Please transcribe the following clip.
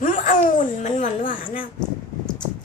องุ่นมันหวานหวานๆอ่ะ